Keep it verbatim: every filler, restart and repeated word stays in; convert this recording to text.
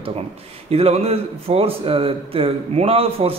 எடுத்துக்கணும். இதில் வந்து ஃபோர்ஸ், மூணாவது ஃபோர்ஸ்.